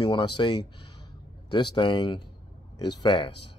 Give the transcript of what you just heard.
When I say this thing is fast.